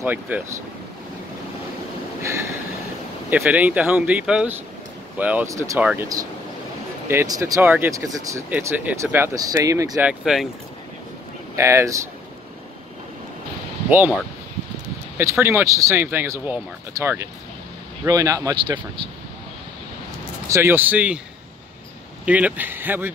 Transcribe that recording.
Like this. If it ain't the Home Depots, well, it's the Targets. It's the Targets because it's about the same exact thing as Walmart. It's pretty much the same thing as a Walmart, a Target. Really not much difference. So you'll see, you're gonna have